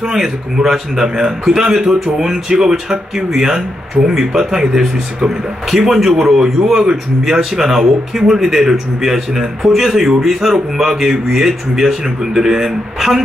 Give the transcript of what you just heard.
레스토랑에서 근무를 하신다면 그 다음에 더 좋은 직업을 찾기 위한 좋은 밑바탕이 될 수 있을 겁니다. 기본적으로 유학을 준비하시거나 워킹홀리데이를 준비하시는, 호주에서 요리사로 근무하기 위해 준비하시는 분들은